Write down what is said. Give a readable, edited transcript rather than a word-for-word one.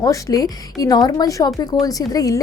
Costly. ಈ normal ಶಾಪಿಗೆ ಹೋಲಿಸಿದ್ರೆ ಇಲ್ಲೇ.